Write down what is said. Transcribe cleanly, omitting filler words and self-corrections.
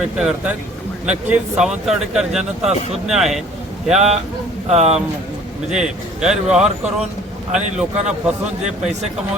व्यक्त करतायत. नक्कीच सावंतवाडीकर जनता सुज्ञ आहे. ह्या म्हणजे गैरव्यवहार करून आणि लोकांना फसवून जे पैसे कमवले.